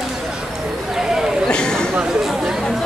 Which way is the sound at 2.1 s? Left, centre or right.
Centre.